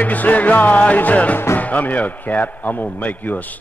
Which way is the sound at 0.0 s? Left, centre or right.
Left.